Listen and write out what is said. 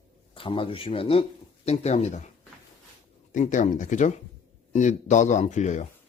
감아주시면은 땡땡합니다. 땡땡합니다. 그죠? 이제 놔도 안 풀려요.